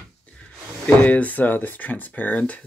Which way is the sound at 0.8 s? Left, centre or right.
Left.